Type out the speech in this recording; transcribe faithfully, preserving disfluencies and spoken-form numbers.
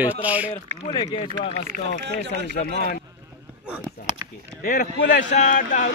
ډېر ښکلی کیچ واغستو فیصل زمان، ډېر ښکلی شاټ.